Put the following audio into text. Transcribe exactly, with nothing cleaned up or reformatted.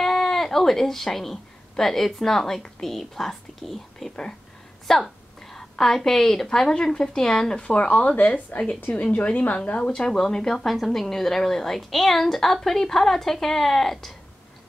Oh, it is shiny, but it's not like the plasticky paper. So, I paid five hundred fifty yen for all of this. I get to enjoy the manga, which I will. Maybe I'll find something new that I really like. And a PuriPara ticket!